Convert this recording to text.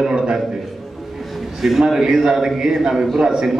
ನೋಡ್ತಾ ಇರ್ತೀವಿ. Cinema release ಆದಂಗೆ ನಾವಿಬ್ಬರು ಆ ಸಿನಿಮಾ.